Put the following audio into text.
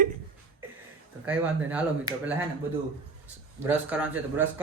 તો કઈ વાંધો નહીં. હાલો મિત્રો, પેલા હે ને બધું બ્રશ કરવાનું છે તો બ્રશ.